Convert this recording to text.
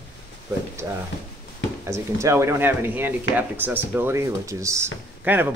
But as you can tell, we don't have any handicapped accessibility, which is kind of a